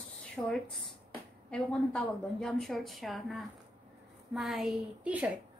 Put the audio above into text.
Shorts. Ewan ko anong tawag doon. Jump shorts siya na may t-shirt.